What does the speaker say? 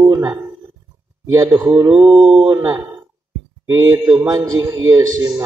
Yadkhuluna itu manjing ieu si.